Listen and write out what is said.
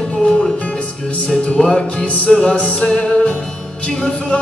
Est-ce que c'est toi qui seras celle qui me fera